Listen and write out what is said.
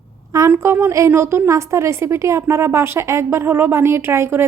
Uncommon এই নতুন নাস্তার রেসিপিটি আপনারা বাসায় একবার হলেও বানিয়ে ট্রাই করে।